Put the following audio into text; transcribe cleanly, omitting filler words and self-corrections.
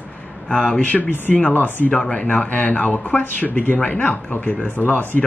We should be seeing a lot of Seedot right now, and our quest should begin right now. Okay, there's a lot of Seedot.